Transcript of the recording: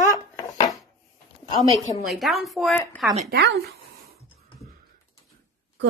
I'll make him lay down for it. Comment down.